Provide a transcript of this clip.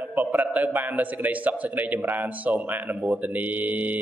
ប្រព្រឹត្តទៅបាននូវសេចក្តីសុខសេចក្តីចម្រើនសូមអនុមោទនា។